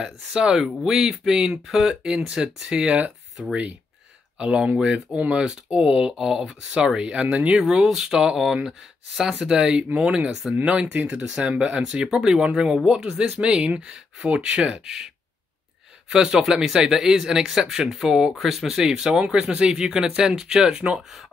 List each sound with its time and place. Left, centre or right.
0.0 s speech: centre
4.4 s speech: centre
7.7 s speech: centre
10.9 s speech: right
11.3 s speech: centre
16.1 s speech: centre